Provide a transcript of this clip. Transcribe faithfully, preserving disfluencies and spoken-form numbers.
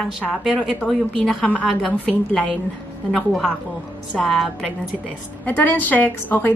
Siya. Pero ito yung pinakamaagang faint line na nakuha ko sa pregnancy test. Ito rin, checks, okay.